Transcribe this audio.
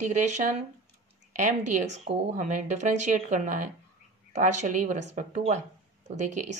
Integration m dx को हमें differentiate करना है partially with respect to y। तो देखिए, इस।